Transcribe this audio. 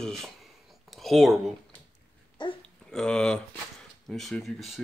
This is horrible. Let me see if you can see.